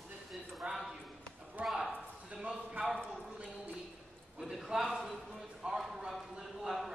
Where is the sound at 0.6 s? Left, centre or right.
Right.